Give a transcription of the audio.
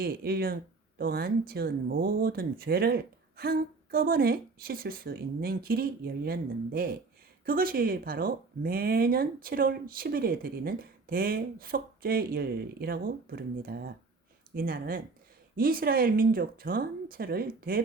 1년 동안 지은 모든 죄를 한꺼번에 씻을 수 있는 길이 열렸는데 그것이 바로 매년 7월 10일에 드리는 대속죄일이라고 부릅니다. 이날은 이스라엘 민족 전체를